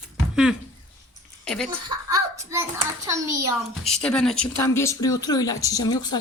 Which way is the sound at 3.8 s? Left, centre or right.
Centre.